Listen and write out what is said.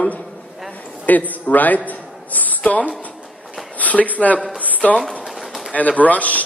It's right, stomp, flick snap, stomp, and a brush.